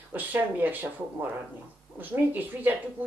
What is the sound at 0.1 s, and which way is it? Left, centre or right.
A woman's voice, right.